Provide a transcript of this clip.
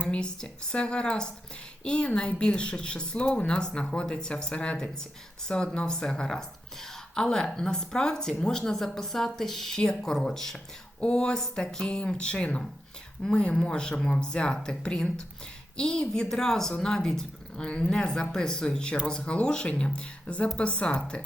Місці, все гаразд. І найбільше число у нас знаходиться всерединці. Все одно все гаразд. Але насправді можна записати ще коротше. Ось таким чином. Ми можемо взяти print і відразу, навіть не записуючи розгалуження, записати.